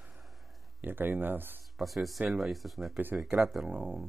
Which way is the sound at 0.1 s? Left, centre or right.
Centre.